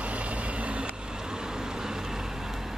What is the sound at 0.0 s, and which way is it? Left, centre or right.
Vehicle, right.